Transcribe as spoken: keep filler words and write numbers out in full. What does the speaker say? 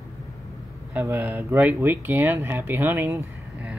Have a great weekend. Happy hunting.